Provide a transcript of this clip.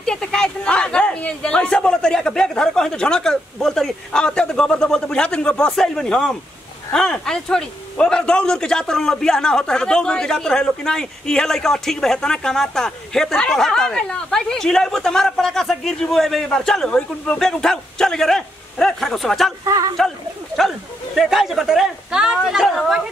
ते त का इतना गर्मी है जला। ऐसे बोलत तरिया के बैग धर कहीं तो झनक बोलत रही आवते तो गोबर तो बोलते बुझाते उनको बस आइल बनी हम। हां। अरे छोड़ी। ओकर दौड़ दौड़ के जात रहल, बियाह ना होता है तो दौड़ दौड़ के जात रहे लोग कि नहीं इहे लइका ठीक बे, हेतना कमाता हे तरी पढ़ता है। बैठी। चिल्लाइबो तुम्हारा पड़ाका से गिर जीबो एबे बार। चल ओई कुल बैग उठाओ, चल जा रे रे खड़को सवा, चल चल चल। ते काहे से करते रे? का चिल्ला? बैठ।